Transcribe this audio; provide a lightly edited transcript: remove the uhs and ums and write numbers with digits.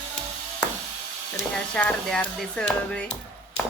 तर ह्या अशा अर्धे अर्धे सगळे.